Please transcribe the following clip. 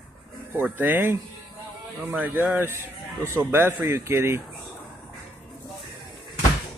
Poor thing. Oh my gosh. I feel so bad for you, kitty.